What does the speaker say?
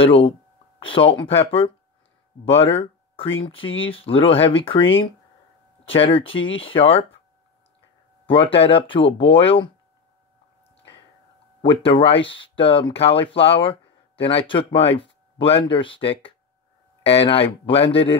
Little salt and pepper, butter, cream cheese, little heavy cream, cheddar cheese, sharp. Brought that up to a boil with the riced cauliflower. Then I took my blender stick and I blended it.